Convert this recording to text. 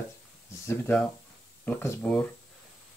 الزبدة، القزبور.